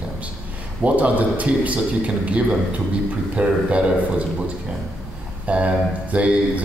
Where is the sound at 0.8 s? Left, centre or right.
Right.